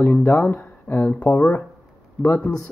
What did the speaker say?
Volume down and power buttons.